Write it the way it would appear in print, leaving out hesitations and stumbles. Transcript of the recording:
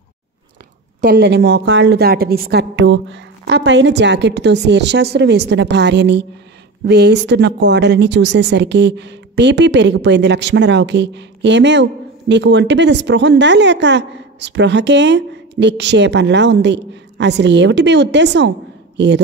తెల్లని మోకాళ్ళు దాటని స్కర్టు, ఆ పైన జాకెట్టుతో శీర్షాసనం వేస్తున్న భార్యని, వేయిస్తున్న కోడలిని చూసేసరికి బీపీ పెరిగిపోయింది లక్ష్మణరావుకి. ఏమేవ్, నీకు ఒంటి మీద స్పృహ ఉందా లేక? స్పృహకే నిక్షేపంలా ఉంది. అసలు ఏమిటి మీ ఉద్దేశం? ఏదో